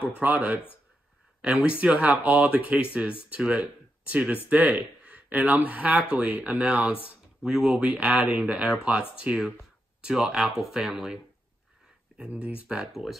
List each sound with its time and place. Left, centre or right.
0.0 s speech: right
7.4 s speech: centre
7.9 s speech: right; by 11.1 s centre
12.2 s speech: centre